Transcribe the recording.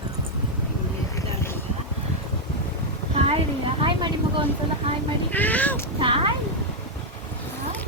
Hi ರಿಯಾ, hi ಮಾಡಿ ಮಗ, ಒಂದ್ಸಲ ಹಾಯ್ ಮಾಡಿ. ಹಾಯ್.